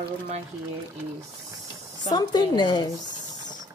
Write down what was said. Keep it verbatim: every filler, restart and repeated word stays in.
Aroma here is something else.